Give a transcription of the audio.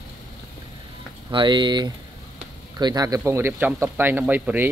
ហើយឃើញថាកំពុងរៀបចំតុបតែងដើម្បីពរាយ។